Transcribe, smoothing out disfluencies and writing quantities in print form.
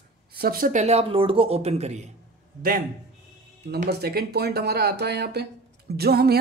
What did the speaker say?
सबसे पहले आप लोड को ओपन करिए। Then number second point हमारा आता है यहाँ पे, जो हम यहाँ।